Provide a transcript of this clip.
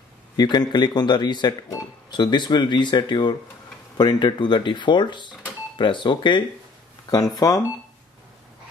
You can click on the reset all. So this will reset your printer to the defaults. Press OK, confirm.